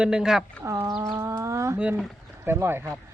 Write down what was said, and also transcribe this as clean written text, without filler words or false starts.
10,000ครับ อ๋อ 10,800ครับ